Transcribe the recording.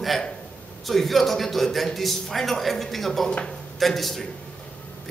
At. So if you are talking to a dentist, find out everything about dentistry.